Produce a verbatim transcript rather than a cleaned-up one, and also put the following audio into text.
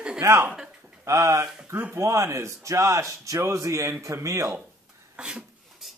Now, uh, group one is Josh, Josie, and Camille.